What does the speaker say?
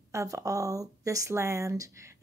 of all this land.